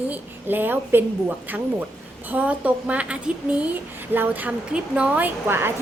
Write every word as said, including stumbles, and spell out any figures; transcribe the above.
แล้วเป็นบวกทั้งหมด พอตกมาอาทิตย์นี้เราทำคลิปน้อยกว่าอาทิตย์